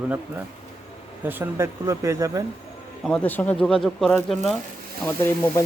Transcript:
আপনারা ফ্যাশন ব্যাগগুলো পেয়ে যাবেন। আমাদের সঙ্গে যোগাযোগ করার জন্য আমাদের এই মোবাইল।